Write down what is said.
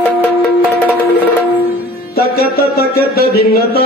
ತಕತ ತಕತ ದಿನ್ನತ.